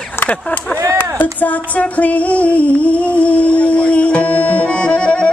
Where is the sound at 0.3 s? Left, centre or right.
Left.